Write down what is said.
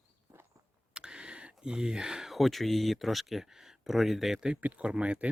І хочу її трошки прорідити, підкормити.